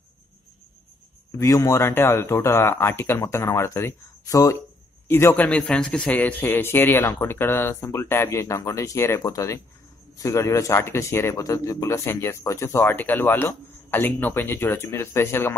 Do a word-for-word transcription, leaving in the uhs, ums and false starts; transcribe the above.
View more అంటే total article మొత్తం కనబడుతుంది. సో ఇది ఒక మీ ఫ్రెండ్స్కి షేర్ చేయాలనుకోండి, ఇక్కడ సింపుల్ ట్యాప్ చేసిన అనుకోండి షేర్ అయిపోతుంది. సో ఇక్కడ చూడొచ్చు ఆర్టికల్ షేర్ అయిపోతుంది, సింపుల్గా సెండ్ చేసుకోవచ్చు. సో ఆర్టికల్ వాళ్ళు ఆ లింక్ని ఓపెన్ చేసి చూడొచ్చు. మీరు స్పెషల్గా.